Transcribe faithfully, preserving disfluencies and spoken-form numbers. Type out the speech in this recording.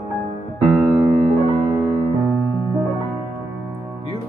Beautiful.